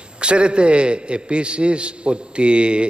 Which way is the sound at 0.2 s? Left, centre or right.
Right.